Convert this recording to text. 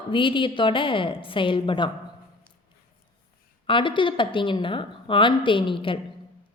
வீரியத்தோட செயல்படும். அடுத்தது பார்த்திங்கன்னா ஆண் தேனீக்கள்.